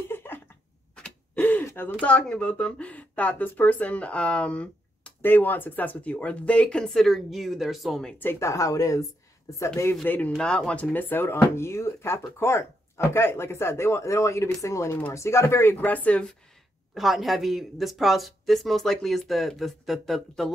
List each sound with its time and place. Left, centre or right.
0.1 s a sound: left
0.9 s gasp: centre
1.4 s gasp: left
2.0 s speech: centre
5.2 s speech: left
6.9 s speech: centre
8.4 s speech: left
10.0 s speech: left
10.3 s speech: centre
16.9 s speech: centre